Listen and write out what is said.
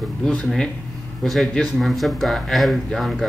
कुद्दूस ने उसे जिस मनसब का अहल जानकर।